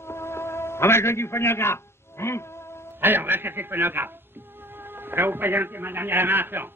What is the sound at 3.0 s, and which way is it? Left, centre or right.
A man's voice, right.